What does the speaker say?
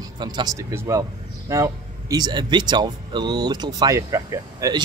Fantastic as well. Now, he's a bit of a little firecracker. As